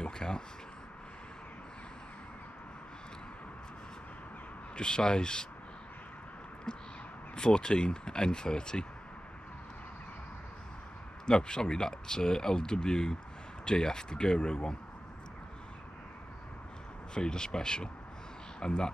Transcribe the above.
Hook out. Just size 14 N30. No, sorry, that's LWDF, the Guru one. Feeder special, and that